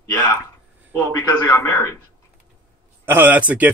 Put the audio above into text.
Yeah. Well, because I got married. Oh, that's the gift.